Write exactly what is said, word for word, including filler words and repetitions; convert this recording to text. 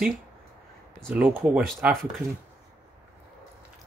It's a local West African.